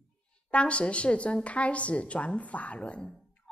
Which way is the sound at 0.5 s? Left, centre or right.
Left.